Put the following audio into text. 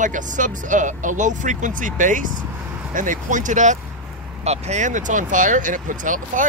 Like a low frequency bass, and they point it at a pan that's on fire and it puts out the fire.